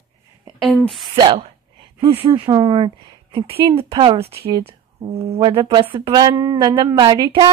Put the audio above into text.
And so, this is forward to the Power Street, where the bus run and the mighty.